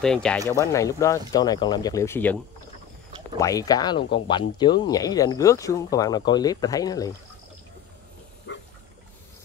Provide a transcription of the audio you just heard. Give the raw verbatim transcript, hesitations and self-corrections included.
Tiên chạy cho bến này, lúc đó chỗ này còn làm vật liệu xây dựng. Bậy cá luôn, con bạnh chướng nhảy lên rớt xuống, các bạn nào coi clip là thấy nó liền.